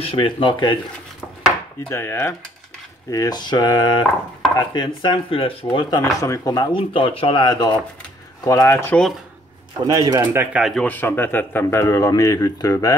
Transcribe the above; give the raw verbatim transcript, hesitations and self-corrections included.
Húsvétnak egy ideje, és hát én szemfüles voltam, és amikor már unta a család a kalácsot, akkor negyven dekát gyorsan betettem belőle a mélyhűtőbe.